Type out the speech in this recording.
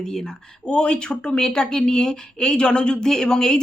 দিয়ে না। ও ওই ছোট্ট মেয়েটাকে নিয়ে এই জনযুদ্ধে এবং এই।